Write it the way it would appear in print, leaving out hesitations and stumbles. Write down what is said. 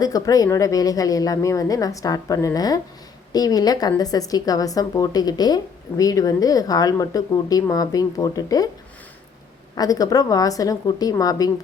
அதுக்கப்புறம் என்னோடய வேலைகள் எல்லாமே வந்து நான் ஸ்டார்ட் பண்ணினேன். டிவியில் கந்த சஷ்டி கவசம் போட்டுக்கிட்டே வீடு வந்து ஹால் மட்டும் கூட்டி மாப்பிங் போட்டுட்டு, அதுக்கப்புறம் வாசலும் கூட்டி மாப்பிங்.